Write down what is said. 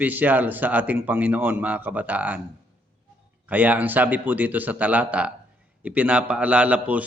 Espesyal sa ating Panginoon, mga kabataan. Kaya ang sabi po dito sa talata, ipinapaalala po.